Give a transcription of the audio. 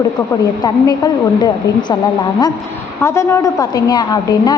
கொடுக்கக்கூடிய தன்மைகள் உண்டு அப்படின்னு சொல்லலாங்க. அதனோடு பார்த்தீங்க அப்படின்னா